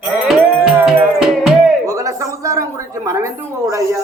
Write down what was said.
ఒకల సంసారం గురించి మనం ఎందుకు పోవుడయ్యా?